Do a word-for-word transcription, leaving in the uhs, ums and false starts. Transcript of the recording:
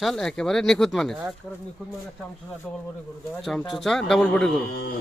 একেবারে নিখুঁত মানের। একেবারে নিখুঁত মানে চামচা ডবল বডি গরু। চামচোচা ডাবল বডি গরু।